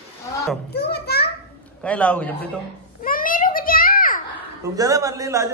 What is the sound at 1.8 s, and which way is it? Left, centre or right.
Speech, centre.